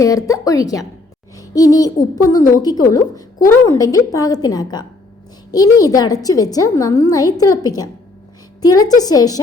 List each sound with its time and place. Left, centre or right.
0.0 s a woman's voice: centre